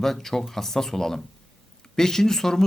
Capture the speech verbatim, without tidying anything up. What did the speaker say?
Çok hassas olalım. Beşinci sorumuz.